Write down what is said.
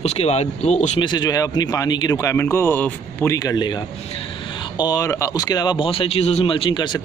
उसके बाद वो उसमें से जो है अपनी पानी की रिक्वायरमेंट को पूरी कर लेगा। और उसके अलावा बहुत सारी चीज़ों से मल्चिंग कर सकते।